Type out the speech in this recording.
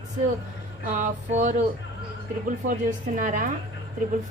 4 444 చూస్తున్నారా? 444.